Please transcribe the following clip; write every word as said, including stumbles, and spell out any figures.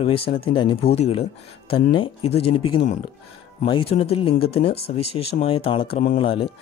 പ്രവേശനത്തിൻ്റെ അനുഭൂതികൾ തന്നെ ഇത് ജനിപ്പിക്കുന്നുമുണ്ട്. മൈഥുനത്തിൽ ലിംഗത്തിന് സവിശേഷമായ താളക്രമങ്ങളാൽ.